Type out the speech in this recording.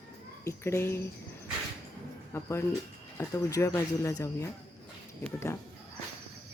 इकडे आपण आता उजव्या बाजूला जाऊया. हे बघा.